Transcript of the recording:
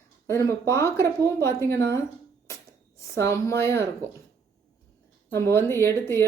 அது நம்ம பார்க்குறப்பவும் பார்த்தீங்கன்னா செம்மையாக இருக்கும். நம்ம வந்து எடுத்து.